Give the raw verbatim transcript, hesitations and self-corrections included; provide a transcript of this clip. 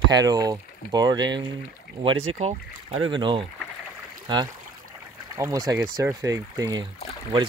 Paddle boarding. What is it called? I don't even know. Huh? Almost like a surfing thingy. What is